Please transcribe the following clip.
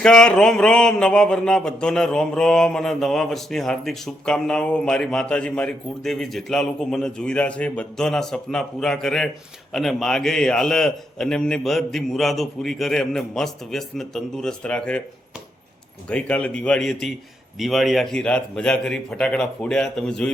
નમસ્કાર, રોમ રોમ. નવા વર્ષના બધાને રોમ રોમ અને નવા વર્ષની હાર્દિક શુભકામનાઓ. મારી માતાજી, મારી કુળદેવી જેટલા લોકો મને જોઈ રહ્યા છે બધાના સપના પૂરા કરે અને માગે હાલે અને એમની બધી મુરાદો પૂરી કરે, એમને મસ્ત વ્યસ્ત ને તંદુરસ્ત રાખે. ગઈકાલે દિવાળી હતી. દિવાળી આખી રાત મજા કરી, ફટાકડા ફોડ્યા. તમે જોઈ.